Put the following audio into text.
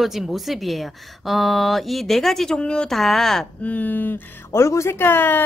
모습이에요. 이 네 가지 종류 다 얼굴 색깔.